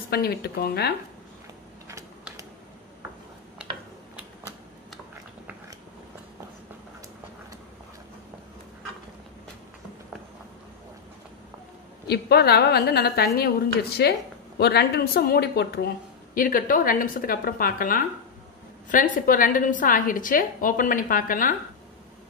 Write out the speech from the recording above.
பண்ணி விட்டுக்கோங்க. இப்போ ரவை வந்து நல்லா தண்ணியை உறிஞ்சிருச்சு. ஒரு 2 நிமிஷம் மூடி போட்டுருவோம். இருக்கட்டும், 2 நிமிஷத்துக்கு அப்புறம் பார்க்கலாம். ஃப்ரெண்ட்ஸ், இப்போ 2 நிமிஷம் ஆகிடுச்சு. ஓப்பன் பண்ணி பார்க்கலாம்.